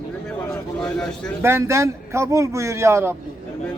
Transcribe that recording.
Benden kabul buyur ya Rabbi.